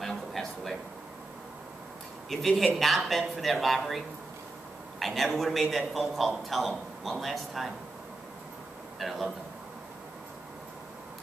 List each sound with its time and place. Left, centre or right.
0.0 s a sound: centre
2.2 s speech: centre
9.0 s speech: centre